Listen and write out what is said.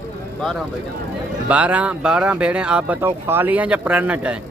12 भाईजान। 12 भेड़ें। आप बताओ खाली हैं या प्रेगनेंट हैं?